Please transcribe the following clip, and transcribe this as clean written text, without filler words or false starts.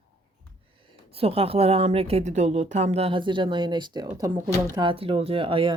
Sokaklara hamile kedi dolu. Tam da Haziran ayına işte o tam okulların tatil olacağı aya.